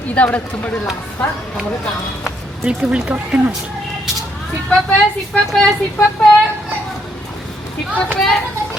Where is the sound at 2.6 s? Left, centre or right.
Centre.